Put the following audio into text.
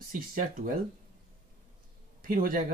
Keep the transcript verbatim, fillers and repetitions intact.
Six या twelve, फिर हो जाएगा।